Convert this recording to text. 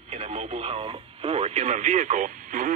In a mobile home, or in a vehicle, move.